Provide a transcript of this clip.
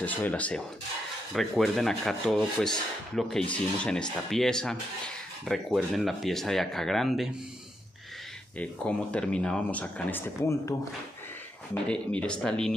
Del aseo. Recuerden acá todo pues lo que hicimos en esta pieza. Recuerden la pieza de acá grande, cómo terminábamos acá en este punto. Mire, mire esta línea.